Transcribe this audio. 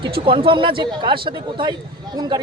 কিছু কনফার্ম না যে কার সাথে কোথায় কোন গাড়ি।